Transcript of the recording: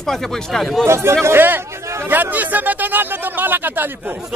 Προσπάθεια που έχεις κάνει. Γιατί είσαι με τον άλλο τον μάλακα τα λοιπόν.